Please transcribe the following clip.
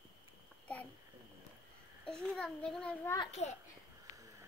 Then I see them, they're gonna rocket.